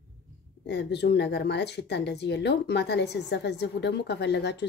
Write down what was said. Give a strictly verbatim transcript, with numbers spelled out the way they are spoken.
ብዙም ነገር ማለት ሽታ እንደዚህ የለውም። ማታ ላይ ስትዘፈዝፉ ደግሞ ከፈለጋችሁ።